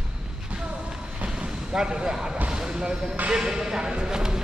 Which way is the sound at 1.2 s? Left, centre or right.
Right.